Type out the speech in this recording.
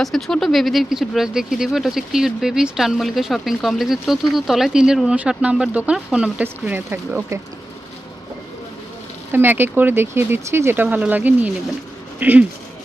আজকে ছোট বেবিদের কিছু ড্রেস দেখিয়ে দিব। এটা হচ্ছে cute baby, eastern Mallika shopping কমপ্লেক্সের চতুর্থ তলায় 3-এর 59 নাম্বার দোকান। ফোন নাম্বারটা স্ক্রিনে থাকবে। ওকে, তো আমি এক এক করে দেখিয়ে দিচ্ছি, যেটা ভালো লাগে নিয়ে নেবেন।